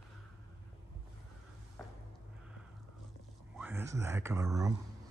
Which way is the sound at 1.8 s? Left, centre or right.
Centre.